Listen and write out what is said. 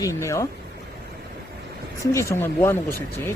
있네요. 승지 정말 뭐 하는 곳일지.